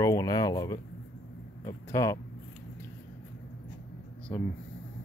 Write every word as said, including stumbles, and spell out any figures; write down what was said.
Growing out of it up top. Some.